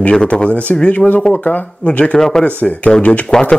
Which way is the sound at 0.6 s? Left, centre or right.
Left.